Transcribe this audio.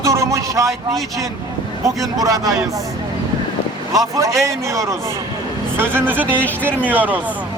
Durumun şahitliği için bugün buradayız. Lafı eğmiyoruz. Sözümüzü değiştirmiyoruz.